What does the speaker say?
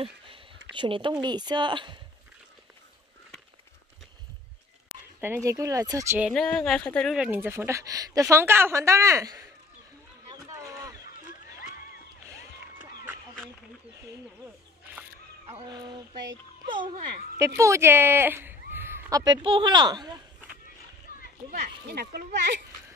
Chủ này tông đi sợ. Tại nên chỉ cứ là cho chế nữa, ngay khi tôi đúng rồi nhìn giờ phóng đó. Giờ phóng cao hoàn tao nè. Bị bu chứ, bị bu hết rồi.